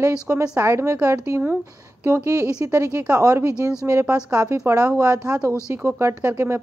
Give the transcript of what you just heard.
इसको मैं साइड में करती हूँ क्योंकि इसी तरीके का और भी जीन्स मेरे पास काफ़ी पड़ा हुआ था, तो उसी को कट करके मैं।